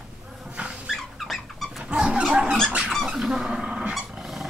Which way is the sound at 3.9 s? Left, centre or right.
Centre.